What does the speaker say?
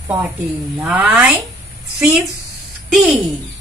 49, 50.